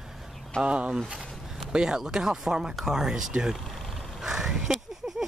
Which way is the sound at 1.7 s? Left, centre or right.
Right.